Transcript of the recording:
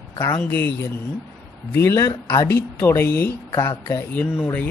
காங்கேயன் விளர் அடித்தொடையை காக்க, என்னுடைய.